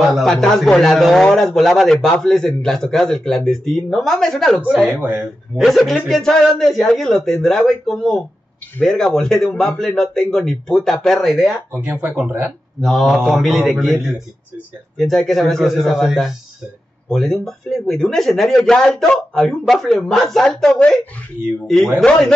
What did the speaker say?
Patadas voladoras, volaba de bafles en las tocadas del clandestino. No mames, una locura, Sí, güey. Ese clip, quién sabe dónde, si alguien lo tendrá, güey, cómo verga volé de un bafle, no tengo ni puta perra idea. ¿Con quién fue? ¿Con Real? No, con Billy the Kid. Sí, es cierto. ¿Quién sabe qué se habrá sido de esa banda? Sí. Volé de un bafle, güey. De un escenario ya alto, había un bafle más alto, güey. Y no.